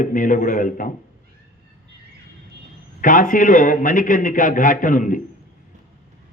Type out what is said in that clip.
మేలో కూడా వెళ్తాం. కాశీలో మణికర్ణికా ఘాట్ అని ఉంది.